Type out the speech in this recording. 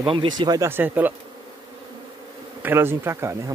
Vamos ver se vai dar certo pra elas virem pra cá, né?